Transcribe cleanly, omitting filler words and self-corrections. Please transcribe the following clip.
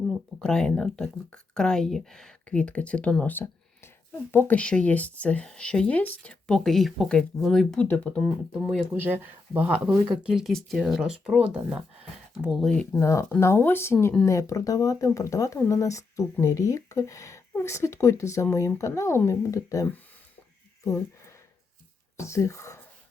Ну, окраїна, так, край квітки цвітоноса. Ну, поки що є це, що є, поки воно й буде, тому як вже велика кількість розпродана були на осінь, не продаватиму, продаватиму на наступний рік. Ну, ви слідкуйте за моїм каналом і будете в цих.